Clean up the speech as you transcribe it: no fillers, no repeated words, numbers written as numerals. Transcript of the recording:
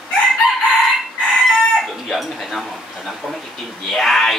Đừng giỡn với thầy Năm rồi, thầy Năm có mấy cái kim dài.